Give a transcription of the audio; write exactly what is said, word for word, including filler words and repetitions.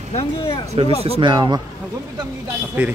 ꯁꯔꯚꯤꯁꯦꯁ ꯃꯌꯥꯝ ꯑꯃ ꯍꯥꯞꯄꯤꯔꯤ।